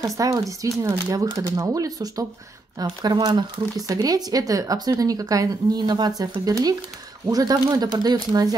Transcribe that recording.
Оставила действительно для выхода на улицу, чтобы в карманах руки согреть. Это абсолютно никакая не инновация Faberlic. Уже давно это продается на